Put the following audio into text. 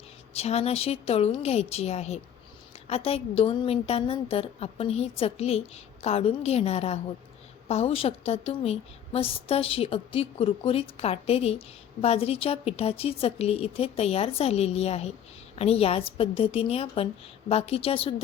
छान अशी तळून घ्यायची आहे. आता एक 2 मिनिटांनंतर आपण ही चकली काढून घेणार आहोत. पाहू शकता तुम्ही, मस्त अशी अगदी कुरकुरीत काटेरी बाजरीच्या पिठाची चकली इथे तयार झालेली आहे. आणि याच पद्धतीने आपण बाकीच्या सुद्धा.